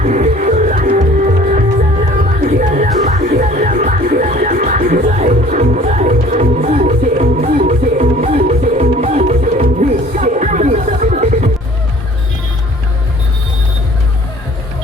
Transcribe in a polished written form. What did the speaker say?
(no speech)